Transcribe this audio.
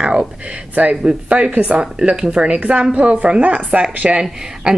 Help. So we focus on looking for an example from that section and